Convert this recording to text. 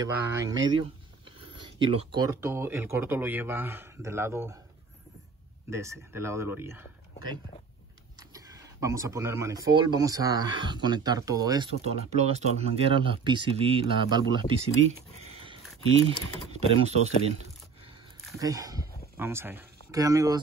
Lleva en medio y los cortos, el corto lo lleva del lado de ese, del lado de la orilla. Okay. Vamos a poner manifold, vamos a conectar todo esto, todas las plugas, todas las mangueras, las PCV, las válvulas PCV, y esperemos todo esté bien. Ok, vamos a ver. Ok, amigos.